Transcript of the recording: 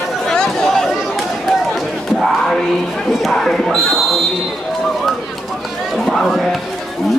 Dari PKT dengan ini.